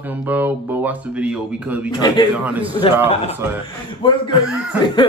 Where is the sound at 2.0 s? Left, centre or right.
Centre.